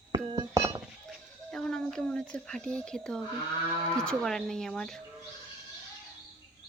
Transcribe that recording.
তো এখন আমাকে মনে হচ্ছে ফাটিয়ে খেতে হবে, কিছু করার নেই আমার।